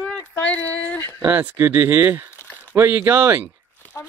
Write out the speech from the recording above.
Excited. That's good to hear. Where are you going? I'm